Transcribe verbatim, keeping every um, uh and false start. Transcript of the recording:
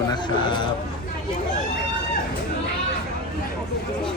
นะครับ